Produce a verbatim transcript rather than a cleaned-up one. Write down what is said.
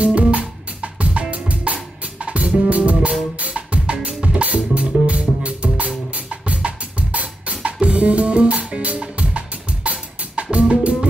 (no speech)